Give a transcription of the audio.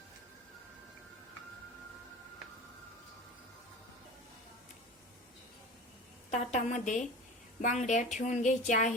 ताटामध्ये बांगड्या ठेवून घ्यायच्या आहे.